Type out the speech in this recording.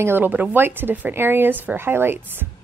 A little bit of white to different areas for highlights.